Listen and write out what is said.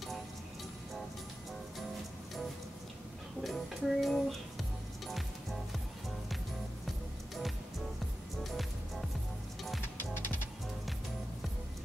Pull it through.